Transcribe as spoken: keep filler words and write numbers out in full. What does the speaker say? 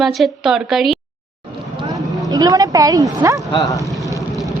মাছের তরকারি। এগুলো মানে প্যারিস না? হ্যাঁ হ্যাঁ।